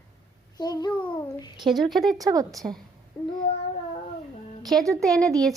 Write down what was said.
খেজুর। খেজুর খেতে ইচ্ছা করছে? খেজুর তো এনে দিয়েছি।